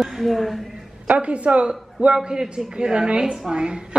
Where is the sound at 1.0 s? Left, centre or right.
Right.